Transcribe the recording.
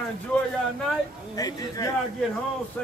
Enjoy y'all night. Hey, DJ. Y'all get home safe.